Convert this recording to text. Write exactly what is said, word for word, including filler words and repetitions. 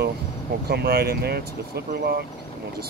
We'll come right in there to the flipper lock, and we'll just